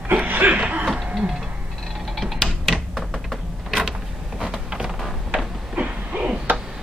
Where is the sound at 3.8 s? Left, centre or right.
Centre.